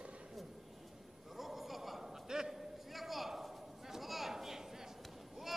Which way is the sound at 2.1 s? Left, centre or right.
Centre.